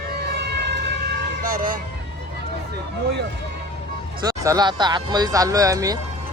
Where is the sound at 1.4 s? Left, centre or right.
Right.